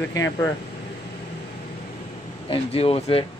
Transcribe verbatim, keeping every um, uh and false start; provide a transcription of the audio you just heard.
The camper and deal with it.